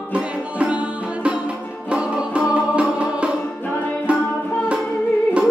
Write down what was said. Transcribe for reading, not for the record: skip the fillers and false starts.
Mejorando. Oh, oh, oh. La.